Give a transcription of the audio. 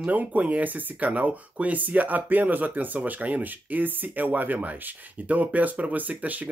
Não conhece esse canal, conhecia apenas o Atenção Vascaínos, esse é o Ave Mais. Então eu peço para você que está chegando